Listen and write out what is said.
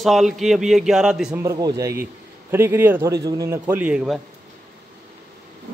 साल की अभी ये 11 दिसंबर को हो जाएगी। खड़ी करिए थोड़ी जुगनी ने खोली एक बार।